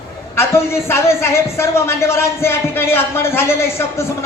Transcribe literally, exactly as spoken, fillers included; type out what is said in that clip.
अतुलजी save साहेब, सर्व मान्यवरांचे या ठिकाणी आगमन झालेले. शब्द.